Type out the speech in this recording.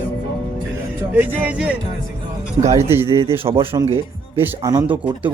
এই যে, এই যে। গাড়িতে যেতে যেতে সবার সঙ্গে বেশ আনন্দ করতে।